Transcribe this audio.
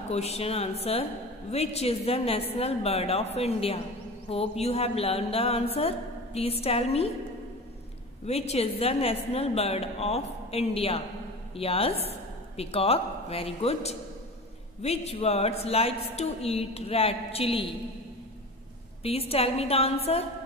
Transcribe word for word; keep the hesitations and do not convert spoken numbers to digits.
Question answer. Which is the national bird of India? Hope you have learned the answer. Please tell me. Which is the national bird of India? Yes, peacock. Very good. Which bird likes to eat red chili? Please tell me the answer.